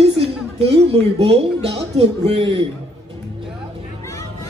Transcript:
Thí sinh thứ 14 đã thuộc về.